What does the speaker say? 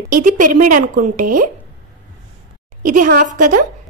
ఇది పిరమిడ్ అనుకుంటే ఇది హాఫ్ కదా.